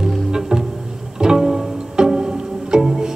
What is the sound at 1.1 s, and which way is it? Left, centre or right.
Pizzicato, right.